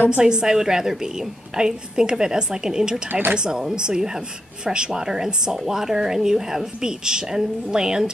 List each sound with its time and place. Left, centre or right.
0.2 s speech: centre
3.1 s speech: right
3.3 s speech: centre